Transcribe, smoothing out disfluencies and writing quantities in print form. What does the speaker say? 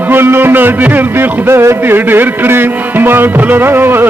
ګلونه ډېر دي، خدای دې ډېر کړي، ما ګل راوړ.